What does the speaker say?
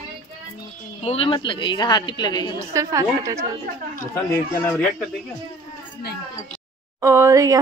मुंह भी मत लगाइएगा, हाथ ही पे लगाइएगा। सिर्फ हाथ पे टच कर दीजिए। क्या नाम रिएक्ट करते क्या? नहीं। और यहाँ।